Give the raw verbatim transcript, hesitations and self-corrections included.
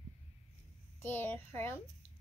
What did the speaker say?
Dirham.